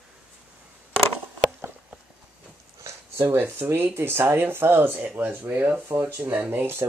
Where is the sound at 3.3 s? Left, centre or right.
Right.